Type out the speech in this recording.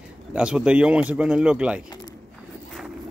That's what the young ones are gonna look like.